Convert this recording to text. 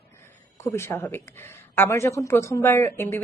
খুবই স্বাভাবিক। আমার যখন প্রথমবার এমবিবিএস।